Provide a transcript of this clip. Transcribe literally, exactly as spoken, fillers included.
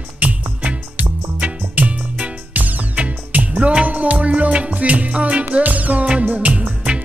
No more loafing on the corner.